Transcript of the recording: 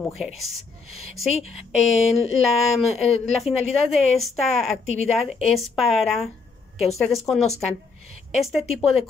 Mujeres. ¿Sí? La finalidad de esta actividad es para que ustedes conozcan este tipo de